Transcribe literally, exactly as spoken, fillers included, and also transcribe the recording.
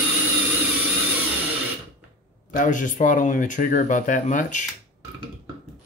That was just throttling the trigger about that much.